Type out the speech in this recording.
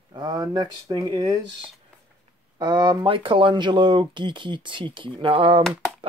Next thing is Michelangelo Geeki Tiki. Now,